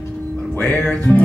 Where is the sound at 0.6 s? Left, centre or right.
Centre.